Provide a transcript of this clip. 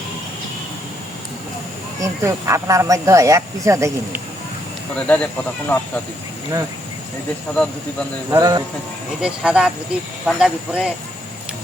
কিন্তু আপনার মধ্যে এক পিসও দেখিনি। ডাইরেক্ট কথা, কোনো আটকা দিই না। এই যে সাদা ধুতি পাঞ্জাবি। এই যে সাদা ধুতি পাঞ্জাবি পরে।